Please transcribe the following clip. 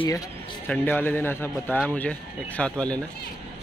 है संडे वाले दिन, ऐसा बताया मुझे एक साथ वाले ने।